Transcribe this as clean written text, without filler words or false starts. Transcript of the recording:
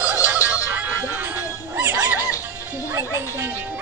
不要看这个芯片小巧，其实它的过滤功能。